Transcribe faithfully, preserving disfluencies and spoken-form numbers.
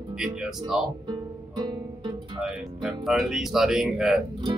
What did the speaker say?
eight years now. Um, I am currently studying at